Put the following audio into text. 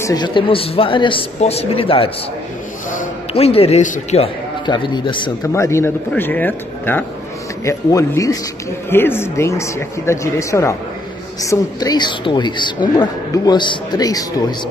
Seja, temos várias possibilidades. O endereço aqui, ó, que é a Avenida Santa Marina do projeto, tá? É o Holistic Residência aqui da Direcional. São três torres, uma, duas, três torres.